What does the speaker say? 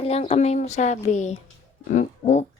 Lang kamay mo sabi. Oop.